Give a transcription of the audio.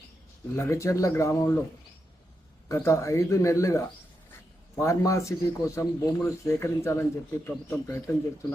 లగచర్ల గ్రామంలో గత 5 నెలలుగా ఫార్మాసిటీ కోసం భూములు సేకరించాలని చెప్పి ప్రభుత్వం ప్రయత్నం చేస్తున్న.